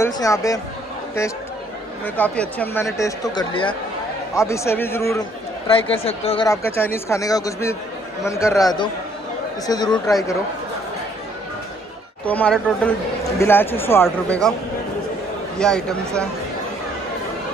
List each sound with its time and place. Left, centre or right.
0.0 s speech: centre
2.0 s speech: centre
6.0 s speech: centre
12.3 s speech: centre
15.5 s speech: centre